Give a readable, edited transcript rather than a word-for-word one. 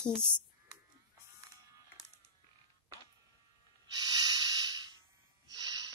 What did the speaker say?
He's.